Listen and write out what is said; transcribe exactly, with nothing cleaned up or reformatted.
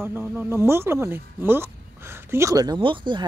nó nó, nó mướt lắm anh em, mướt. Thứ nhất là nó mướt, thứ hai.